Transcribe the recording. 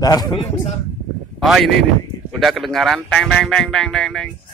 Oh, ini udah kedengaran teng teng teng teng teng teng.